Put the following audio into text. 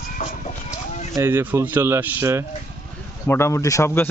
এই যে ফুল চলে আসছে মোটামুটি সব গাছে।